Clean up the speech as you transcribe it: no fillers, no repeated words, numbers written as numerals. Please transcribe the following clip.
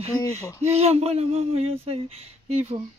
Hivyo. Nyanya, mbona mama yosa hivyo?